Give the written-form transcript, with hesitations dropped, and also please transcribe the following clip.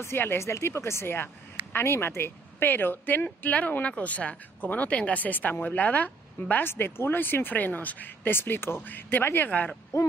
Sociales, del tipo que sea. Anímate, pero ten claro una cosa, como no tengas esta amueblada, vas de culo y sin frenos. Te explico, te va a llegar un